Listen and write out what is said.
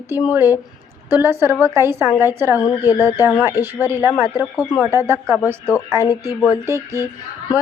भीतीमुळे तुला सर्व काही सांगायचं राहून गेलं. तेव्हा ईश्वरीला मात्र खूप मोठा धक्का बसतो आणि ती बोलते की.